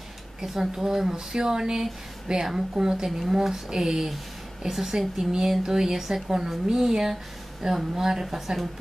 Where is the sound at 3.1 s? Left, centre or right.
Centre.